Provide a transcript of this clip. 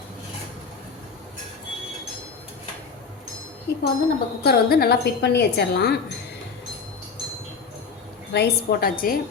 இப்போ வந்து நம்ம குக்கர் வந்து நல்லா ஃபிட் பண்ணி வச்சிடலாம். ரைஸ் போட்டாச்சு.